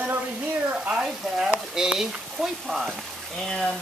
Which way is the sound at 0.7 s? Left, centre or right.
Centre.